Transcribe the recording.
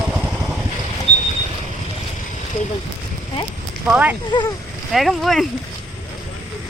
പോവാൻ, വേഗം പോവാൻ.